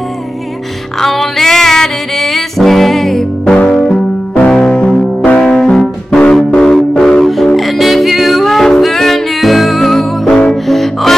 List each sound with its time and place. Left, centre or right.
1.0 s music: centre
4.7 s music: left
5.7 s music: centre
7.4 s music: centre
10.3 s music: centre
10.7 s music: centre